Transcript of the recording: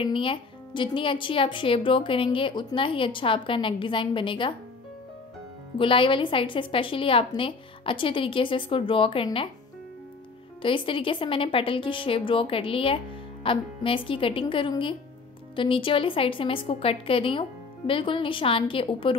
करनी है। जितनी अच्छी आप शेप ड्रॉ करेंगे उतना ही अच्छा आपका नेक डिज़ाइन बनेगा। गोलाई वाली साइड से स्पेशली आपने अच्छे तरीके से इसको ड्रॉ करना है। तो इस तरीके से मैंने पेटल की शेप ड्रॉ कर ली है। अब मैं इसकी कटिंग करूँगी। तो नीचे वाली साइड से मैं इसको कट कर रही हूँ, बिल्कुल निशान के ऊपर।